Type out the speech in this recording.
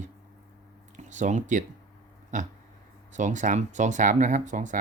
27อ่ะ23 23นะครับ23